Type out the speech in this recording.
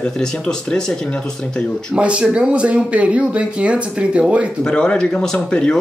De 313 a 538. Mas chegamos em um período em 538 Pero ahora llegamos a un periodo.